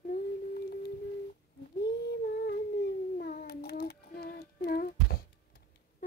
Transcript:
Noin, noin, noin, noin. Niemand, niemand, no, no, no.